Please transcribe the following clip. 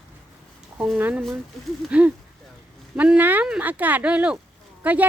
คงงั้นนะมั้ง มันน้ำอากาศด้วยลูก ก็แย